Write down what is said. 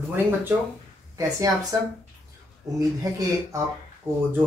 Good morning बच्चों, कैसे हैं आप सब? उम्मीद है कि आपको जो।